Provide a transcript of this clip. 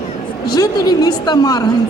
Жителі міста Марганця.